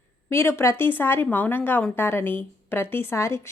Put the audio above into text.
మీరు ప్రతిసారి మౌనంగా ఉంటారని, ప్రతిసారి.